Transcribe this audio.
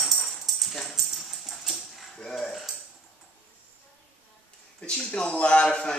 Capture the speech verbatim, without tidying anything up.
Down. Good. But she's been a lot of fun.